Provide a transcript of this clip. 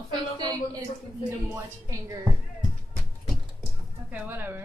Stick is the much finger. Okay, whatever.